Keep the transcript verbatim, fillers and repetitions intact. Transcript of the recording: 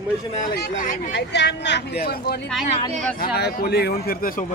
कोली घेऊन फिरतोय सोबत.